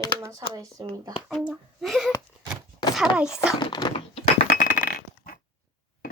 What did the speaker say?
여기만 살아있습니다. 안녕. 살아있어.